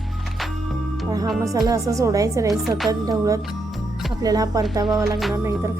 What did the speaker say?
पण हा मसाला असा सोडायचा नाही, सतत ढवळत आपल्याला हा परतावावा लागणार, नाही तर.